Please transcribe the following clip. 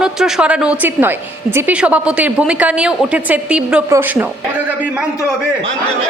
অন্যত্র সরানো উচিত নয়। জিপি সভাপতির ভূমিকা নিয়েও উঠেছে তীব্র প্রশ্ন। আমাদের দাবি মানতে হবে।